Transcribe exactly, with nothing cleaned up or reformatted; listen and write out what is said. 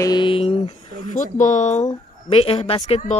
Playing football, ba- eh, basketball.